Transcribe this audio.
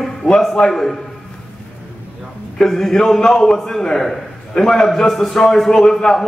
less lightly. Because you don't know what's in there. They might have just the strongest will, if not more.